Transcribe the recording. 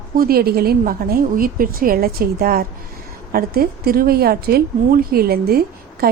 அப்பூதியடிகளின் மகனை உயிர் பெற்று எழச் செய்தார். அடுத்து திருவையாற்றில் மூழ்கி எழுந்து.